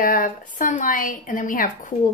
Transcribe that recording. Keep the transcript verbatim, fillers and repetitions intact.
Have sunlight, and then we have cool.